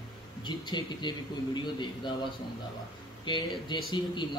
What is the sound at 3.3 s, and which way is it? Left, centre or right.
Speech, centre.